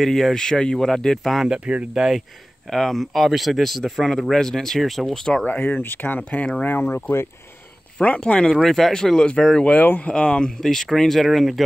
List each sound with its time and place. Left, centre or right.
0.0 s speech: centre
2.0 s speech: centre
5.4 s speech: left
8.0 s speech: left
9.7 s speech: left
10.1 s speech: centre